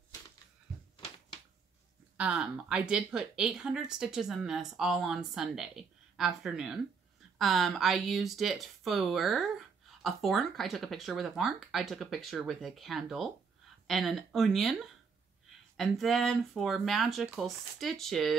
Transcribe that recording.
I did put 800 stitches in this all on Sunday afternoon. I used it for a fork. I took a picture with a fork. I took a picture with a candle and an onion. And then for magical stitches,